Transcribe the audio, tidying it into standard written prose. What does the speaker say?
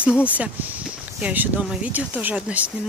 Проснулся. Я еще дома видео тоже одно сниму.